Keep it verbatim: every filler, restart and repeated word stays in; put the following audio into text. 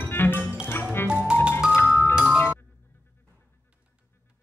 (no speech)